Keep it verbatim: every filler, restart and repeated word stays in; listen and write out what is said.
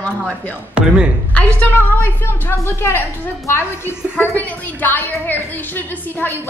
Don't know how I feel. What do you mean? I just don't know how I feel. I'm trying to look at it. I'm just like, why would you permanently dye your hair? You should have just seen how you